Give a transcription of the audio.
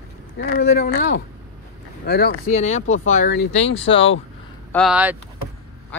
Yeah, I really don't know. I don't see an amplifier or anything, so I